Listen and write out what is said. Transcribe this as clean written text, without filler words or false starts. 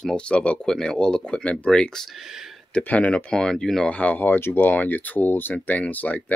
Most other equipment, all equipment breaks, depending upon, you know, how hard you are on your tools and things like that.